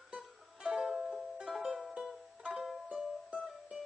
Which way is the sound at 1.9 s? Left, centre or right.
Centre.